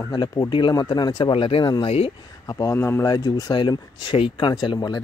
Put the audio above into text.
നല്ല പൊടിയുള്ള മത്തനാണെന്ന് വെച്ചാൽ വളരെ നന്നായി. അപ്പോൾ നമ്മളെ ജ്യൂസായാലും ഷെയ്ക്കാണെന്ന് വെച്ചാലും വളരെ.